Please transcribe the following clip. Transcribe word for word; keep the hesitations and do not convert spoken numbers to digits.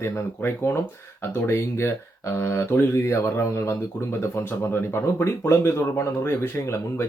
வந்து குறைக்கணும். அதோட இங்கே தொழில் ரீதியாக வர்றவங்க வந்து குடும்பத்தை ஸ்பான்சர் பண்ணுற நிப்பாட்டணும். இப்படி புலம்பெயர் தொடர்பான நிறைய விஷயங்களை முன்.